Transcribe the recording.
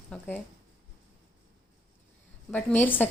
Okay, but మీరు second.